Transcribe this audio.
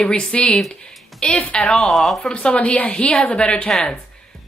Received, if at all, from someone he has a better chance.